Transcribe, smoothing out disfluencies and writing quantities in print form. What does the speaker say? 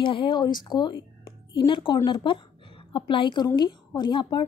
है और इसको इनर कॉर्नर पर अप्लाई करूँगी और यहाँ पर।